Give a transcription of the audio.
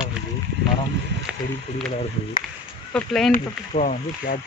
இருந்தது, மரம் செடி கொடிகளாக இருந்தது. இப்போ பிளெயின். இப்போ வந்து பிளாட்.